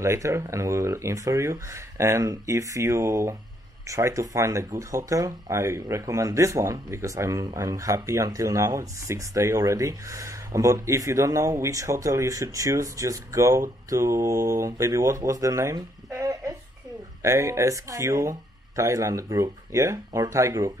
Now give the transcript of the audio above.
Later, and we will inform you. And if you try to find a good hotel, I recommend this one because I'm happy until now. It's 6th day already. But if you don't know which hotel you should choose, just go to, maybe what was the name? ASQ. ASQ Thailand Group, yeah? Or Thai Group.